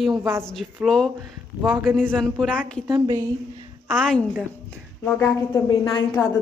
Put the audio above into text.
Um vaso de flor. Vou organizando por aqui também ainda. Logo aqui também na entrada.